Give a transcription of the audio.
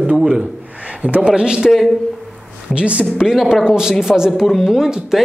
Dura. Então, para a gente ter disciplina para conseguir fazer por muito tempo,